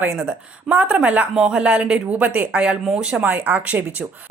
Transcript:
പറയുന്നത്. മാത്രമല്ല, മോഹൻലാലിന്റെ രൂപത്തെ അയാൾ മോശമായി ആക്ഷേപിച്ചു.